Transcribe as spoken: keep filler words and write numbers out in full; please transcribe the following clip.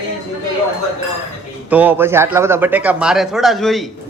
તો પછી આટલા બધા બટેકા મારે થોડા જોઈ.